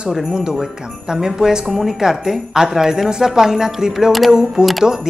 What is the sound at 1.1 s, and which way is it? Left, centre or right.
Speech, centre.